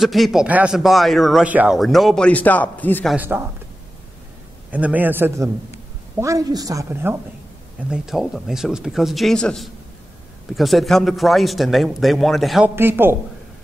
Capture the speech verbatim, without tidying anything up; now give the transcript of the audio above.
Of people passing by during rush hour. Nobody stopped. These guys stopped. And the man said to them, "Why did you stop and help me?" And they told him. They said it was because of Jesus. Because they'd come to Christ and they, they wanted to help people.